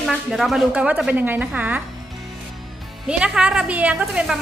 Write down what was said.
มาเดี๋ยวเรามาดูกันว่าจะเป็นยังไงนะคะ นี่นะคะ ระเบียงก็จะเป็นประมาณ